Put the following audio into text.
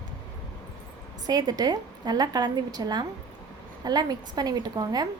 சேர்த்துட்டு நல்லா கலந்து விட்டுடலாம். நல்லா மிக்ஸ் பண்ணி விட்டுக்கோங்க.